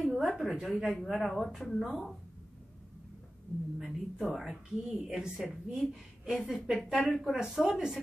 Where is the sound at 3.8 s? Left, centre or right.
Centre.